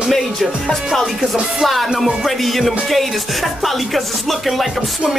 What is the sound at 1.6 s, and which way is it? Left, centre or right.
Music, centre.